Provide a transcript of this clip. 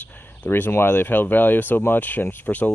The reason why they've held value so much and for so